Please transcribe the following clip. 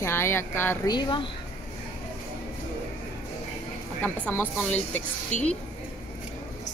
Que hay acá arriba. Acá empezamos con el textil.